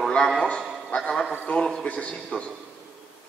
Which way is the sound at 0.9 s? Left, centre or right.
Centre.